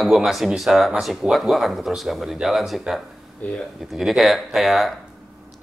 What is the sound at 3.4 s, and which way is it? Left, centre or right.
Speech, left.